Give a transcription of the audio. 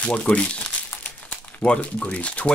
What goodies. What goodies.